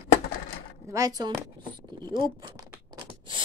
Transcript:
Называется он Скьюб.